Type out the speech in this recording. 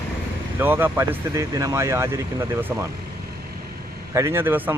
ലോക പരിസ്ഥിതി ദിനമായി ആചരിക്കുന്ന ദിവസമാണ്. കഴിഞ്ഞ ദിവസം.